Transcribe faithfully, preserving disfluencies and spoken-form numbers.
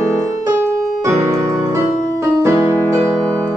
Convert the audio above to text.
(no speech)